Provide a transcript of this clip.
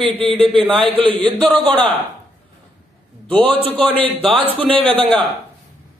TDP నాయకులు ఇద్దరు కూడా దోచుకొని దాచుకునే విధంగా.